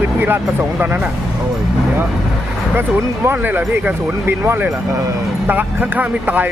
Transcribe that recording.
พื้นที่ราชประสงค์ตอนนั้นอ่ะ โอ้ยเยอะ กระสุนว่อนเลยเหรอพี่กระสุนบินว่อนเลยเหรอ เออ ตาข้างๆมีตาย